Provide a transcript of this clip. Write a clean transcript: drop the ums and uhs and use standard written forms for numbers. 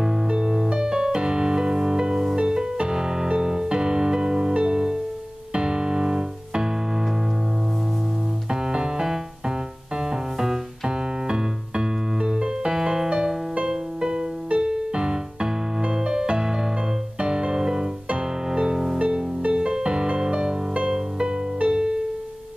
(no speech)